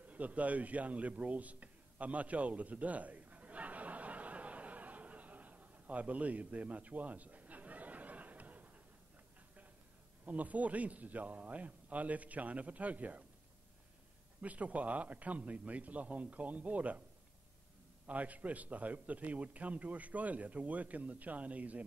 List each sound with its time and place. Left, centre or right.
0.0 s a sound: right
10.2 s a man's voice: right
14.4 s a man's voice: right
18.0 s a man's voice: right